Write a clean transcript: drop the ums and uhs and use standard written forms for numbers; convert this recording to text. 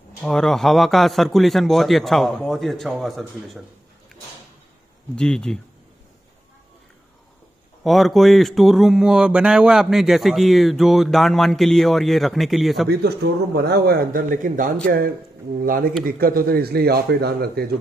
और हवा का सर्कुलेशन बहुत ही अच्छा होगा। बहुत ही अच्छा होगा सर्कुलेशन। जी जी। और कोई स्टोर रूम बनाया हुआ है आपने, जैसे कि जो दान वान के लिए और ये रखने के लिए सब? अभी तो स्टोर रूम बनाया हुआ है अंदर, लेकिन दान क्या है लाने की दिक्कत होती है, इसलिए यहाँ पे दान रखते हैं। जो।